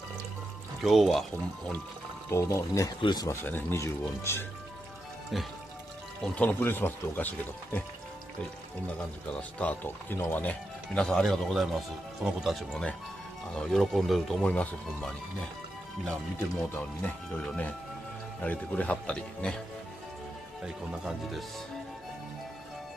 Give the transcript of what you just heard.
今日は本当のね、クリスマスやね、25日。ね、本当のクリスマスっておかしいけど、ね。はい、こんな感じからスタート。昨日はね、皆さんありがとうございます。この子たちもね、喜んでると思います、ほんまにね。みんな見てもうたのにね、いろいろね、投げてくれはったりね。はい、こんな感じです。